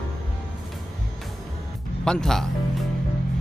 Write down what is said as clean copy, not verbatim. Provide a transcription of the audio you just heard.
환타.